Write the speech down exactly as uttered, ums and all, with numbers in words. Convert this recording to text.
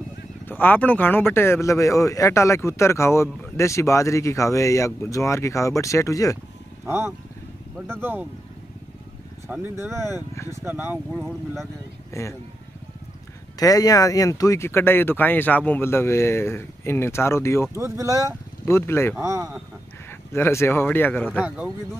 तो आपनो खानो बटे मतलब एटाला की उत्तर खाओ, देसी बाजरी की खावे या ज्वार की खावे, बट सेट हुजे। हाँ बटे तो छानी देवे जिसका नाम गुड़ हुड़ मिला के। थे यहाँ इन तुई की कढ़ाई तो काई हिसाब मतलब इन चारो दियो? दूध पिलाया। दूध पिलायो। हाँ जरा सेवा बढ़िया करो। हाँ गऊ की दूध।